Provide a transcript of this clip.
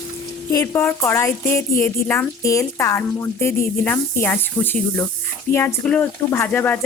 এরপর কড়াইতে দিয়ে দিলাম তেল, তার মধ্যে দিয়ে দিলাম পেঁয়াজ কুচিগুলো। পেঁয়াজগুলো একটু ভাজা ভাজা।